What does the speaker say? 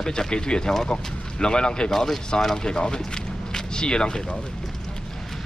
欲食鸡腿的听我讲，两个人客共我买，三个人客共我买，四个人客共我买。